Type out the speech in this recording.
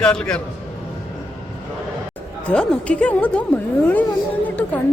ഇതോ നോക്കിക്കോ, ഞങ്ങൾ ഇതോ മേളി വന്ന് നിന്നിട്ട്.